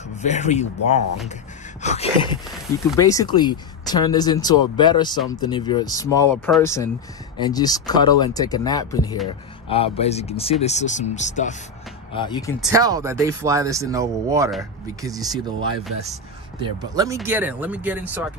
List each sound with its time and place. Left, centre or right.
0.2 s speech: left
12.5 s speech: centre
16.6 s speech: centre